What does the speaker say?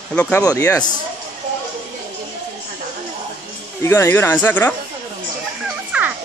Hello Cupboard, yes. 이거는 안 사, 그럼?